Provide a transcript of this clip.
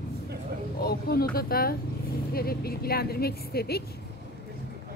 O konuda da sizleri bilgilendirmek istedik.